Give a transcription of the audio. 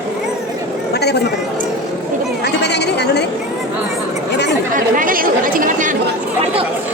బట్టలే పోతుంది. అది చూపేది.